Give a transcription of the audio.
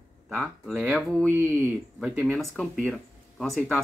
Tá? Levo e vai ter menos campeira. Então aceitar.